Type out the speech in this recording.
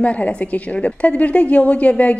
Mərhələsi keçirilib. Tədbirdə Geologiya və